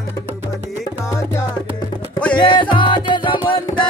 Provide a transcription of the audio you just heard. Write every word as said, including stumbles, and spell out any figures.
बली का क्या कहना। ये सात समुंदर।